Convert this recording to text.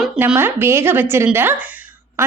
நம்ம வேக வச்சிருந்த